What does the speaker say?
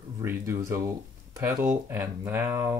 Redo the pedal, and now.